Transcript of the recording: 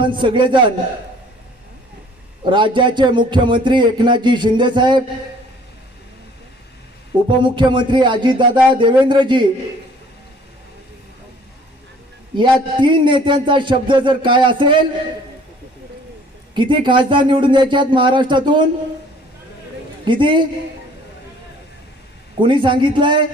सगळेजण राज्याचे मुख्यमंत्री एकनाथजी शिंदे साहेब, उपमुख्यमंत्री अजितदादा, देवेंद्रजी या तीन नेत्यांचा शब्द जर काय असेल, किती खासदार निवडून द्यायच्यात महाराष्ट्रातून? किती? कुणी सांगितलंय?